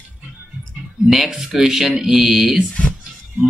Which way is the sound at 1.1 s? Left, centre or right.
Centre.